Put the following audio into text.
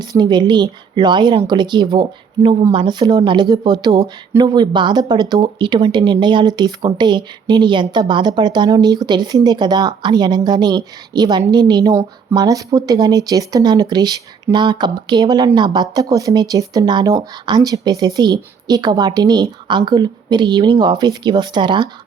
ని వెళ్ళి లాయర్ అంకులకి ఇవ్వు. నువ్వు మనసులో నలిగిపోతూ, నువ్వు బాధపడుతూ ఇటువంటి నిర్ణయాలు తీసుకుంటే నేను ఎంత బాధపడతానో నీకు తెలిసిందే కదా అని అనగానే, ఇవన్నీ నేను మనస్ఫూర్తిగానే చేస్తున్నాను క్రిష్, కేవలం నా భర్త కోసమే చేస్తున్నాను అని చెప్పేసేసి ఇక వాటిని, అంకుల్ మీరు ఈవినింగ్ ఆఫీస్కి వస్తారా?